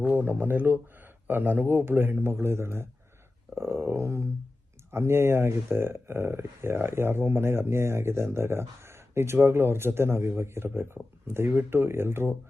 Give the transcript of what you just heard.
ನಮ್ಮ ಮನೇಲೂ ನನಗೂ ಒಬ್ಬಳು ಹೆಣ್ಮಗಳು ಇದ್ದಾಳೆ. ಅನ್ಯಾಯ ಆಗಿದೆ, ಯಾರೋ ಮನೆಗೆ ಅನ್ಯಾಯ ಆಗಿದೆ ಅಂದಾಗ ನಿಜವಾಗ್ಲೂ ಅವ್ರ ಜೊತೆ ನಾವು ಇವಾಗ ಇರಬೇಕು. ದಯವಿಟ್ಟು ಎಲ್ಲರೂ.